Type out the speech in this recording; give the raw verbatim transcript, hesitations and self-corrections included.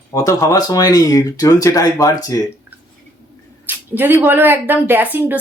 অত ভাবার সময় নেই, চলছে, টাইম বাড়ছে। যদি বলো একদম ড্যাশিং।